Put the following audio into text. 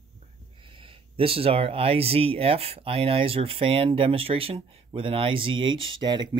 This is our IZF ionizer fan demonstration with an IZH static